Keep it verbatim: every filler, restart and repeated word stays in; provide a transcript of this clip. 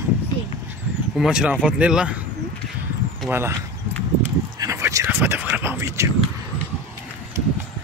Sim. Vamos tirar uma foto nele lá? Vai lá. Eu não vou tirar foto, eu vou gravar um vídeo.